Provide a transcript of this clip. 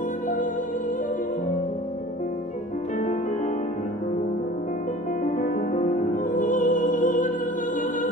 (no speech)